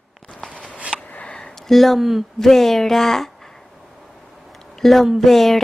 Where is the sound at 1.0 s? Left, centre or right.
Left.